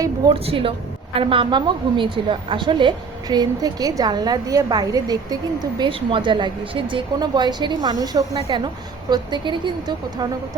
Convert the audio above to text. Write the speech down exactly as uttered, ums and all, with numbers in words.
ভোর ছিল আর মামামও ঘুমিয়েছিল। আসলে ট্রেন থেকে জানলা দিয়ে বাইরে দেখতে কিন্তু বেশ মজা লাগে, সে যে কোনো বয়সেরই মানুষ হোক না কেন, প্রত্যেকেরই কিন্তু কোথাও না কোথাও।